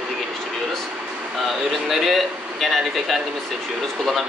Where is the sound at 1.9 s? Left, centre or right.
Centre.